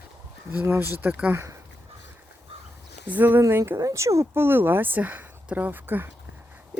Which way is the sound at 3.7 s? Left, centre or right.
Right.